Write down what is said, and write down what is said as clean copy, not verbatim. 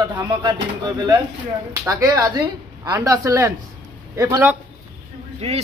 ধামাকা দিম কৈ পেলাই তাকে আজি আণ্ডাৰ চেলেঞ্জ এইফালক 30।